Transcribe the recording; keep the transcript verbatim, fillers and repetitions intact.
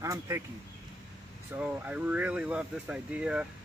I'm picky. So I really love this idea.